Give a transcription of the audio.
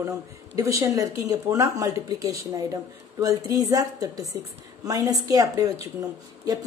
டிவிஷனில் இருக்கீங்க போனால் மல்டிப்ளிகேஷன் ஆகிடும். 12 3 are 36, minus k அப்படியே வச்சுக்கணும்.